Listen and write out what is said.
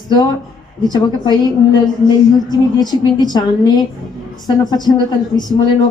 Diciamo che poi negli ultimi 10-15 anni stanno facendo tantissimo le nuove.